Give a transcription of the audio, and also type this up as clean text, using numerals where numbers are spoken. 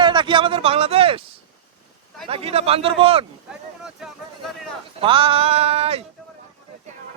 এটা কি আমাদের বাংলাদেশ নাকি এটা বান্দরবন? ভাই।